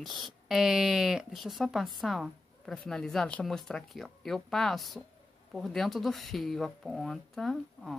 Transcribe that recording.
Deixa eu só passar, ó, pra finalizar, deixa eu mostrar aqui, ó. Eu passo por dentro do fio a ponta, ó.